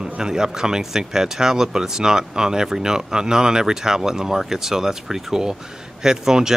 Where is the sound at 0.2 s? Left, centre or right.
Centre.